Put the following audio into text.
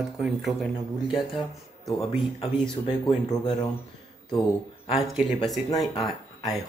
को इंट्रो करना भूल गया था, तो अभी सुबह को इंट्रो कर रहा हूँ। तो आज के लिए बस इतना ही। आई।